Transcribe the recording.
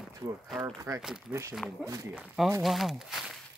To a chiropractic mission in India. Oh, wow.